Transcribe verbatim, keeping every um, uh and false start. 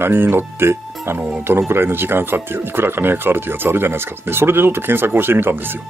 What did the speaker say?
何に乗って、あの、どのくらいの時間がかかって、いくら金がかかるというやつあるじゃないですか。で、それでちょっと検索をしてみたんですよ。